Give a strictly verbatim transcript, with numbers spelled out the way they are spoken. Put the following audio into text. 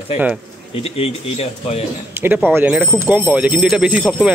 হ্যাঁ, এইটা এইটা পাওয়া যায় না, এটা পাওয়া যায় না, এটা খুব কম পাওয়া যায়, কিন্তু এটা বেশি সবসময়।